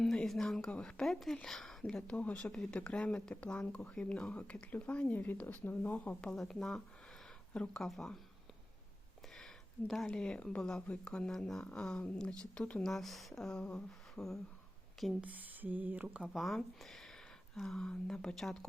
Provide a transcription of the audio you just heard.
Ізнанкових петель для того, щоб відокремити планку хибного кетлювання від основного полотна рукава. Далі була виконана, значить, тут у нас в кінці рукава на початку.